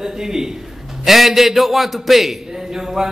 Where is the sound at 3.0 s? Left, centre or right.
Centre.